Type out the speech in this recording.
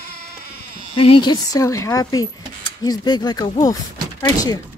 And he gets so happy. He's big like a wolf, aren't you?